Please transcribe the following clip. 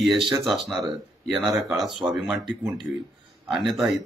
यशच असणार येणाऱ्या काळात स्वाभिमान टिकवून ठेवील, अन्यथा.